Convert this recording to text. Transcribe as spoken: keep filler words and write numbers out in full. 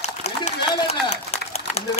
எங்களுக்கு வேலை இல்லை. இந்த.